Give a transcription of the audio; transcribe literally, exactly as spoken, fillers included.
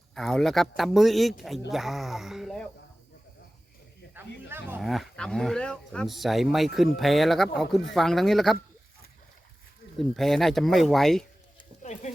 เอาละครับตำมืออีกไอ้ยา มา ตำมือแล้ว สงสัยไม่ขึ้นแพแล้วครับ เอาขึ้นฝั่งทางนี้แล้วครับ ขึ้นแพน่าจะไม่ไหว